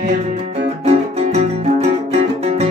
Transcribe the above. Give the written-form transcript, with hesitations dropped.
(no speech)